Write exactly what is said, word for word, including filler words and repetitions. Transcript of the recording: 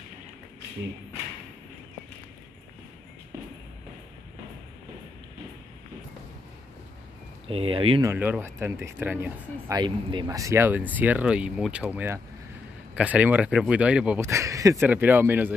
Sí. Eh, había un olor bastante extraño. Sí, sí. Hay demasiado encierro y mucha humedad. Acá salimos a respirar un poquito de aire porque posta se respiraba menos.